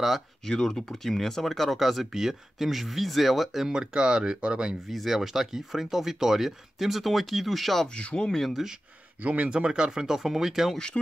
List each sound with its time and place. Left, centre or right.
0.4 s speech: centre
3.7 s speech: centre
4.8 s speech: centre
7.9 s speech: left
8.3 s speech: centre
9.2 s speech: right; by 10.8 s centre